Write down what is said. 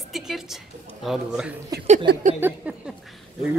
Стикерче. А, добре.